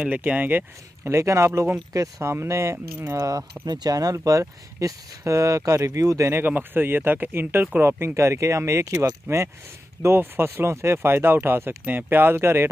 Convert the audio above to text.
लेके आएंगे। लेकिन आप लोगों के सामने अपने चैनल पर इस का रिव्यू देने का मकसद ये था कि इंटरक्रॉपिंग करके हम एक ही वक्त में दो फसलों से फ़ायदा उठा सकते हैं। प्याज का रेट।